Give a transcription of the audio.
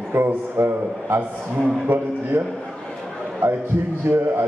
Because as you got it here, I came here.